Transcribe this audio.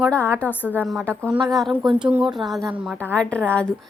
కూడా ఆట వస్తుంది అనమాట. కొన్న కారం కొంచెం కూడా రాదనమాట, ఆట రాదు.